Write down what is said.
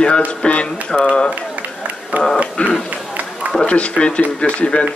Has been participating this event.